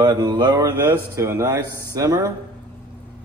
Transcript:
Go ahead and lower this to a nice simmer.